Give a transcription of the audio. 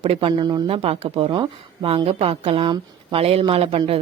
எப்படி பண்ணணும்னு தான் பார்க்க போகிறோம். வாங்க பார்க்கலாம். வளையல் மாலை பண்ணுறது.